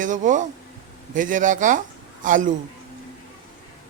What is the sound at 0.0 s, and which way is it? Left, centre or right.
Speech, right.